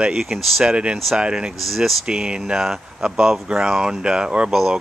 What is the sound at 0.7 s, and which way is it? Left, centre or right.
Speech, right.